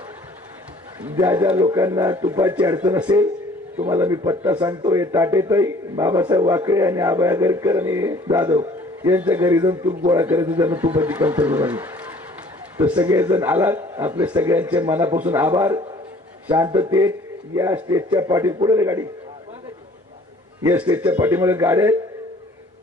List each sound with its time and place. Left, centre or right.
1.0 s a man's voice: centre
20.7 s a man's voice: centre